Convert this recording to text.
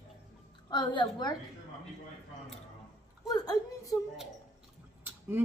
Oh, yeah, work. Wait, I need some.